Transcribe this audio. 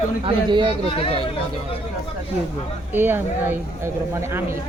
আমি যে এগ্রোতে যাই মাঝে মাঝে। কি এগুলো? AMI agro, মানে আমি।